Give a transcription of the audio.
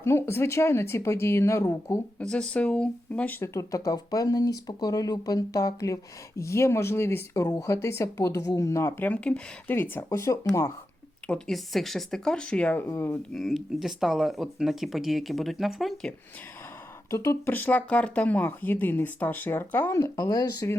Ну, звичайно, ці події на руку ЗСУ. Бачите, тут така впевненість по королю Пентаклів. Є можливість рухатися по двом напрямкам. Дивіться, ось маг. От із цих шести карт, що я дістала от на ті події, які будуть на фронті, то тут прийшла карта Маг, єдиний старший аркан, але ж він.